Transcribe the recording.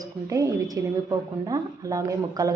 వేసుకుంటే ఇవి చినిగిపోకుండా అలాగే ముక్కలు.